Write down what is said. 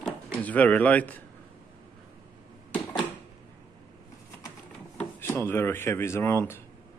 It's very light. It's not very heavy, it's around